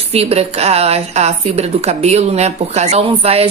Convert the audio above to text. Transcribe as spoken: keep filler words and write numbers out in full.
Fibra, a, a fibra do cabelo, né? Por causa então vai.